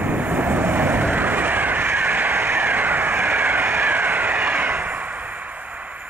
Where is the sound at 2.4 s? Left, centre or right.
Right.